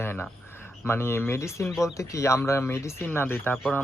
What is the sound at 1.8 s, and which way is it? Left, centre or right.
Speech, left.